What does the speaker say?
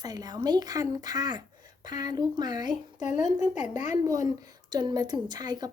ใส่แล้วไม่คันค่ะ ผ้าลูกไม้จะเริ่มตั้งแต่ด้านบนจนมาถึงชายกระ